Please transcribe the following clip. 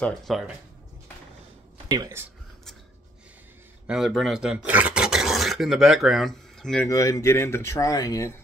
Sorry, man. Anyways, now that Bruno's done in the background, I'm going to go ahead and get into trying it.